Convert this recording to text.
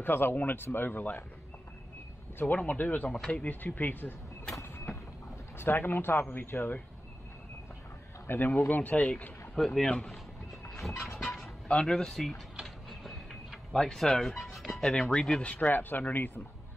Because I wanted some overlap. So what I'm going to do is I'm going to take these two pieces, stack them on top of each other, and then we're going to put them under the seat like so, and then redo the straps underneath them.